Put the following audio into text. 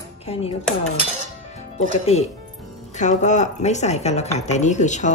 แค่นี้ก็พอ ปกติ เขาก็ไม่ใส่กันละค่ะแต่นี่คือชอบ